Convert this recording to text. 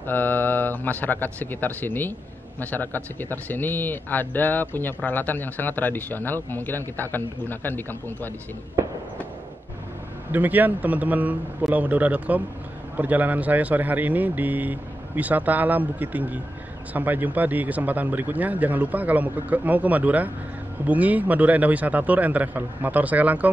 Masyarakat sekitar sini. Masyarakat sekitar sini ada punya peralatan yang sangat tradisional, kemungkinan kita akan gunakan di Kampung Tua di sini. Demikian teman-teman pulaumadura.com, perjalanan saya sore hari ini di wisata alam Bukit Tinggi. Sampai jumpa di kesempatan berikutnya. Jangan lupa kalau mau ke Madura, hubungi Madura Endah Wisata Tour and Travel. Mator Sakalangkong.